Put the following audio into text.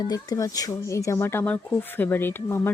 দেখতে পাচ্ছ, এই জামাটা আমার খুব ফেভারিট। মামার।